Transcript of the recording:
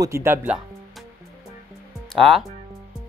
Tɛ dabila. Ah.